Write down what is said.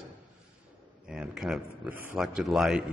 And kind of reflected light.